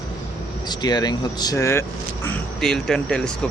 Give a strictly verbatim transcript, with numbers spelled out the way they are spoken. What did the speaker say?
Steering হচ্ছে tilt and telescope.